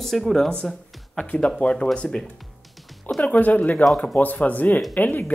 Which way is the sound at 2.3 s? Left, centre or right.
Centre.